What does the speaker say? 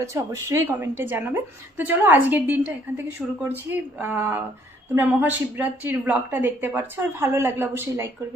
অবশ্যই কমেন্টে জানাবে। তো চলো আজকের দিনটা এখান থেকে শুরু করছি। তোমরা মহাশিবরাত্রির ব্লগটা দেখতে পাচ্ছ, আর ভালো লাগলে অবশ্যই লাইক করবে।